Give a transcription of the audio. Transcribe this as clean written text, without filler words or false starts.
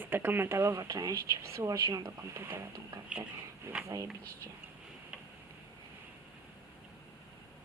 Jest taka metalowa część, wsuwa się ją do komputera tą kartę, jest zajebiście.